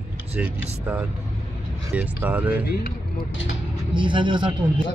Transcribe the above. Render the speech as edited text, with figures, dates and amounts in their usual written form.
JB Stade, ये star है।